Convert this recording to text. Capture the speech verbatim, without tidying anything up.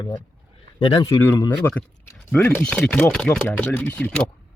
Yani. Neden söylüyorum bunları? Bakın. Böyle bir işçilik yok yok yani. Böyle bir işçilik yok.